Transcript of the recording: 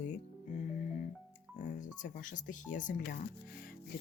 Це ваша стихія земля. Для